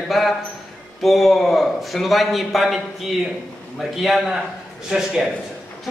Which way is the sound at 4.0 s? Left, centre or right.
Centre.